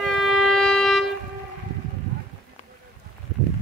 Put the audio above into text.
(no speech)